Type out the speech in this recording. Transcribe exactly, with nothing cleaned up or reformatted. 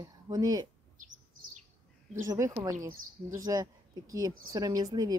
Вони дуже виховані, дуже такі сором'язливі.